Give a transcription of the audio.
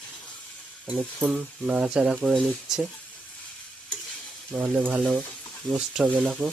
অনেকক্ষণ নাড়াচাড়া করে নিচ্ছে, নাহলে ভালো রোস্ট হবে না।